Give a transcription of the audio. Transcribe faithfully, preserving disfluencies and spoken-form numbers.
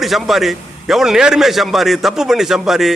சம்பாரி, எவ்வளவு நேர்மையா சம்பாரி, தப்பு பண்ணி சம்பாரி.